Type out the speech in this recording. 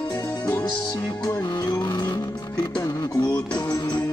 我习惯有你陪伴过冬。